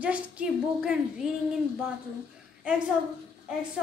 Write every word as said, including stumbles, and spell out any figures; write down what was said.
Just keep book and reading in bathroom. Except, except.